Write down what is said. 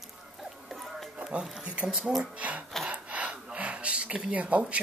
Oh, here comes more. She's giving you a voucher.